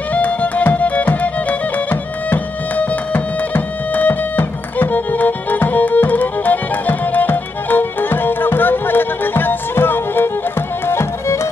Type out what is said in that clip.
Ένα χειροκρότημα για τα παιδιά του συλλόγου.